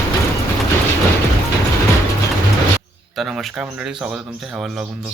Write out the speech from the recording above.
तर नमस्कार मंडळी, स्वागत आहे तुमच्या ह्या व्लॉगमध्ये.